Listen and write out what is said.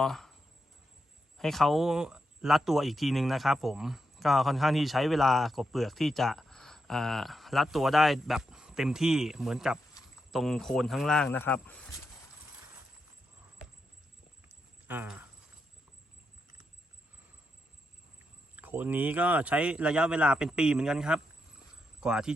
ให้เขา รัดตัวอีกทีหนึ่งนะครับผมก็ค่อนข้างที่ใช้เวลากบเปลือกที่จะ รัดตัวได้แบบเต็มที่เหมือนกับตรงโคนข้างล่างนะครับ โคนนี้ก็ใช้ระยะเวลาเป็นปีเหมือนกันครับ กว่าที่